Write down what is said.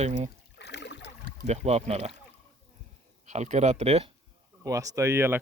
দেখবা আপনারা। কালকে রাত্রে ও আস্তা এই এলাকা।